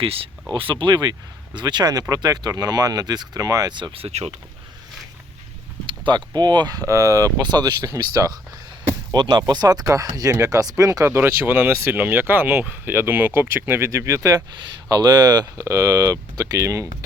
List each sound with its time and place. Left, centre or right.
0.5 s speech: right
1.5 s speech: right
3.7 s speech: right
5.8 s speech: right
7.3 s speech: right
7.9 s speech: right
9.1 s speech: right